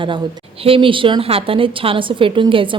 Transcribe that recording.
आहोत. हे मिश्रण हाताने छान असं फेटून घ्यायचं.